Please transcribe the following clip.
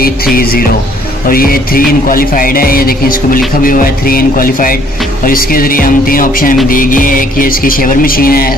30 और ये 3 इन क्वालिफाइड है। ये देखें, इसको भी लिखा भी हुआ है 3 इन क्वालिफाइड। और इसके ज़रिए हम तीन ऑप्शन हमें दिए गए हैं। एक ये इसकी शेवर मशीन है।